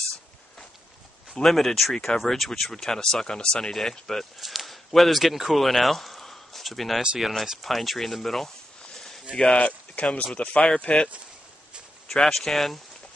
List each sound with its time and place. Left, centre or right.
1.3 s speech: centre; by 3.7 s left
3.7 s speech: centre
4.4 s speech: centre
8.9 s a sound: centre
9.3 s speech: centre
9.6 s speech: left
12.1 s speech: centre